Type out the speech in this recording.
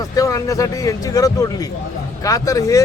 रस्त्यावर आणण्यासाठी यांची घरं तोडली का? तर हे.